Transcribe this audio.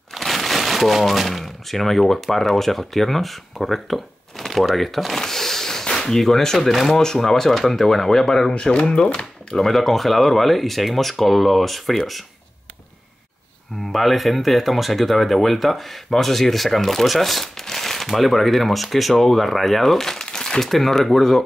Con, si no me equivoco, espárragos y ajos tiernos, correcto. Por aquí está. Y con eso tenemos una base bastante buena. Voy a parar un segundo, lo meto al congelador, ¿vale? Y seguimos con los fríos. Vale, gente, ya estamos aquí otra vez de vuelta. Vamos a seguir sacando cosas, ¿vale? Por aquí tenemos queso Gouda rallado. Este no recuerdo.